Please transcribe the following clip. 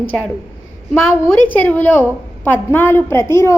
మా ఊరి చెరువులో పద్మాలు ప్రతిరోజు.